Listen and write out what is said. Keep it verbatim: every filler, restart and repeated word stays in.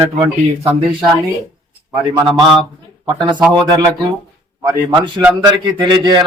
అటువంటి సందేశాన్ని మరి మన మా పట్టణ సహోదరులకు, మరి మనుషులందరికీ తెలియజేయాలి.